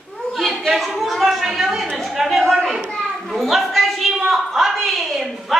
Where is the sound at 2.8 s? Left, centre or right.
Centre.